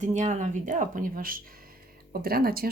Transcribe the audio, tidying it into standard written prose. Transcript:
Dnia na wideo, ponieważ od rana ciężko.